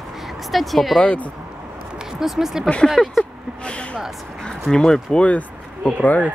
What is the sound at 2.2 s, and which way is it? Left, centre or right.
Speech, centre.